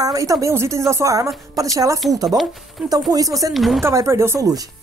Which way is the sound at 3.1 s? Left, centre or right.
Right.